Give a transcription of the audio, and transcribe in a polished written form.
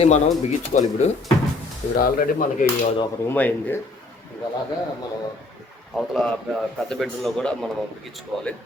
మనం బిగించుకోవాలి. ఇప్పుడు ఆల్రెడీ మనకి అది ఒక రూమ్ అయింది. ఇంకా అలాగా మనం అవతల పెద్ద బెడ్రూమ్లో కూడా మనం బిగించుకోవాలి.